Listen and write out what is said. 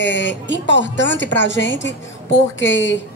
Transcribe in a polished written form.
Importante para a gente, porque